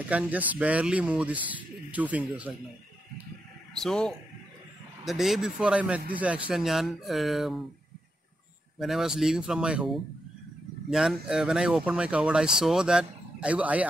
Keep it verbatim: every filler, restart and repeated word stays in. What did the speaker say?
I can just barely move this two fingers right now. So the day before I met this accident, ഞാൻ um, when I was leaving from my home, ഞാൻ uh, when I opened my cupboard, I saw that I, I.